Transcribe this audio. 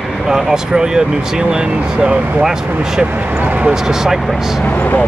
Australia, New Zealand. The last one we shipped was to Cyprus, of all